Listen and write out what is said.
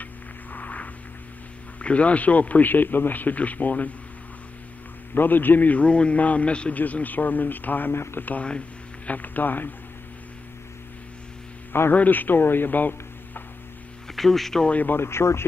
Because I so appreciate the message this morning. Brother Jimmy's ruined my messages and sermons time after time after time. I heard a story about, a true story about a church.